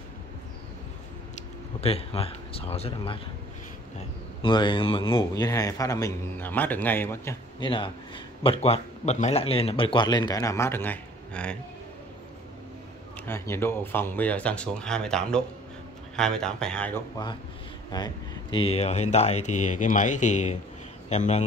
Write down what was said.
Ok, mà gió rất là mát. Đấy. Người mà ngủ như thế này phát là mình mát được ngay bác nhá. Nghĩa là bật quạt, bật máy lạnh lên, bật quạt lên cái là mát được ngay. Đấy. Đây, nhiệt độ phòng bây giờ đang xuống 28 độ, 28,2 độ quá. Đấy. Thì hiện tại thì cái máy thì em đang.